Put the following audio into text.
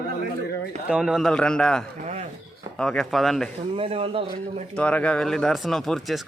902. Okay పదండి, 902 త్వరగా వెళ్ళి దర్శనం పూర్తి చేసుకు.